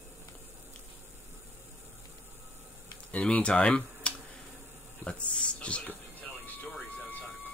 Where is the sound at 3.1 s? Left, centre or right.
Left.